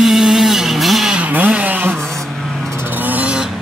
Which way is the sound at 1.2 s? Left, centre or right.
Right.